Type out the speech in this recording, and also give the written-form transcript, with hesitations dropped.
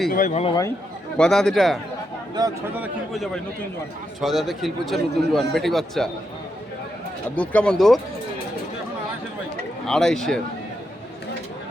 ভাই ভালো ভাই। কয় দাঁত এটা? এটা 6 দাঁতে খিল পড়ে ভাই, নতুন জোয়ান। 6 দাঁতে খিল পড়ছে, নতুন জোয়ান, বেটি বাচ্চা। আর দুধ কেমন? দুধ 250 ভাই। 250।